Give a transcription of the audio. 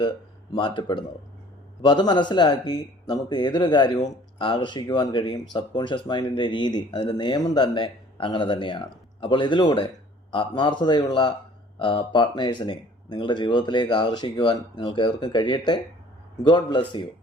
മാറ്റപ്പെടുന്നത്. അപ്പോൾ അത് മനസ്സിലാക്കി നമുക്ക് ഏതൊരു കാര്യവും ആകർഷിക്കുവാൻ കഴിയും. സബ് കോൺഷ്യസ് മൈൻഡിന്റെ രീതി, അതിന്റെ നിയമം തന്നെ അങ്ങനെ തന്നെയാണ്. അപ്പോൾ ഇതിലൂടെ ആത്മാർത്ഥതയുള്ള പാർട്ട്നേഴ്സിനെ നിങ്ങളുടെ ജീവിതത്തിലേക്ക് ആകർഷിക്കുവാൻ നിങ്ങൾക്ക് ഏവർക്കും കഴിയട്ടെ. God bless you.